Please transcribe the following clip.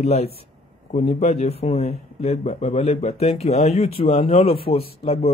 Light kò ní bàjẹ́ fún ẹ lẹ́gbàá, bàbá lẹ́gbàá. Thank you, and you too, and all of us lágbára.